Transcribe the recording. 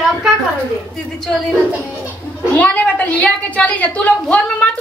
अब का करल जाई? दीदी चली ना तनी। मने बता लिया के चली जा, तू लोग भोर में मत।